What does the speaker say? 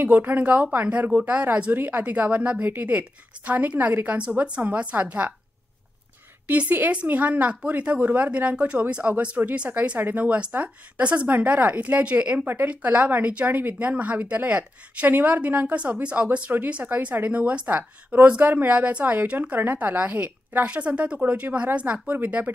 गोठणगाव, पांढरगोटा, राजुरी आदी गावांना भेटी देत स्थानिक नागरिकांसोबत संवाद साधला. TCS Mihan Nagpur इथं गुरुवार दिनांक 24 ऑगस्ट रोजी सकाळी 9:30 वाजता तसंच भंडारा इथल्या JM Patel कला, वाणिज्य आणि विज्ञान महाविद्यालयात शनिवार दिनांक 26 ऑगस्ट रोजी सकाळी 9:30 वाजता रोजगार मेळाव्याचं आयोजन करण्यात आलं आहे. राष्ट्रसंत तुकडोजी महाराज नागपूर विद्यापीठ.